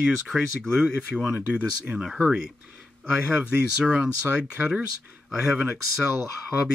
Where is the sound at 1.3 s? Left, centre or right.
Right.